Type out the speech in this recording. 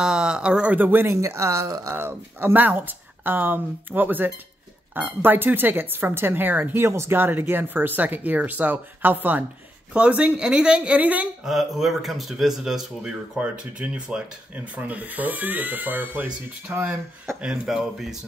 Or the winning amount. What was it? By 2 tickets from Tim Herron. He almost got it again for a second year. So how fun. Closing? Anything? Anything? Whoever comes to visit us will be required to genuflect in front of the trophy at the fireplace each time and bow obeisance.